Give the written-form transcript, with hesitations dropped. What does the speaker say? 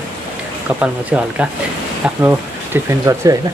कपालमा चाहिँ हल्का आफ्नो ट्रिटमेन्ट गर्छु होइन।